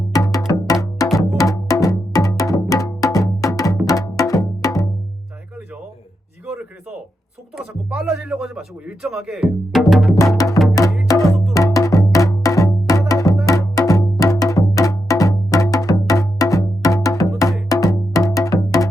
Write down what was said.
그리고 자, 헷갈리죠? 네. 이거를 그래서 속도가 자꾸 빨라지려고 하지 마시고 일정하게 그냥 일정한 속도로. 그렇지.